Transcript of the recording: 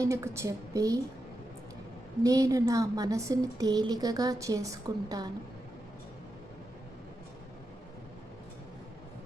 ఆయనకు చెప్పి నేను నా మనసుని తేలికగా చేసుకుంటాను.